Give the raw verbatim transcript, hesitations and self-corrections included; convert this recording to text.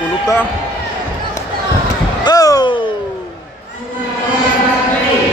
Lupta. Oh!